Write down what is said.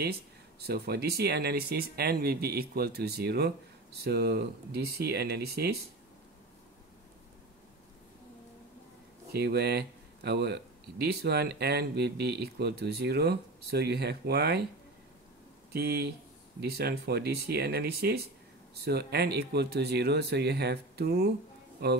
So for DC analysis, n will be equal to 0. So DC analysis, okay, where our this one n will be equal to 0. So you have y t, this one for DC analysis. So n equal to 0, so you have 2 over